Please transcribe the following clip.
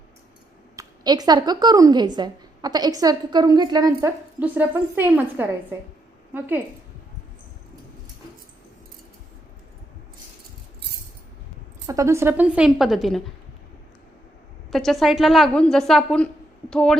एकसारखं करून घ्यायचं आहे. आता एकसारखं करून घेतल्यानंतर दुसरं पण सेमच करायचं आहे. ओके, आता दुसरं पण सेम पद्धतीनं त्याच्या साईडला लागून जसं आपण थोडं.